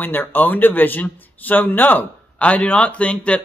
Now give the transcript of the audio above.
Their own division. So no, I do not think that